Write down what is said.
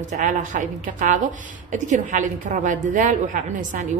Watacaala ha idinka qaado. Adinkan waxaa laidinka rabaa dadaal, waxaa cunaysaan.